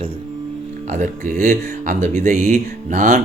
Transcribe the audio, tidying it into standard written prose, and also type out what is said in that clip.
அதற்கு அந்த விதை, நான்